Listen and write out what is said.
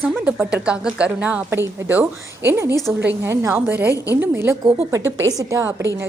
சம்மந்தப்பட்டிருக்காங்க கருணா அப்படின்னதும், என்ன நீ சொல்றீங்க, நான் வேற இன்னும் மேல கோபப்பட்டு பேசிட்டேன் அப்படின்னு.